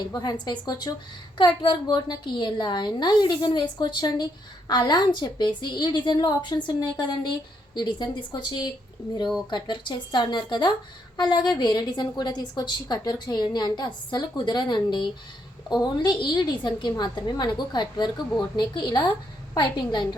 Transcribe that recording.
Elbow hands వేసుకోవచ్చు, cut work, boat neck ఎలా అయినా ఈ డిజైన్ వేసుకోవచ్చు అండి. అలా అని చెప్పేసి ఈ డిజైన్లో ఆప్షన్స్ ఉన్నాయి కదండి. ఈ డిజైన్ తీసుకొచ్చి మీరు కట్ వర్క్ చేస్తా అన్నారు కదా, అలాగే వేరే డిజైన్ కూడా తీసుకొచ్చి కట్ వర్క్ చేయండి అంటే అస్సలు కుదరదండి. ఓన్లీ ఈ డిజైన్కి మాత్రమే మనకు cut work, boat neck, ఇలా పైపింగ్ లైన్.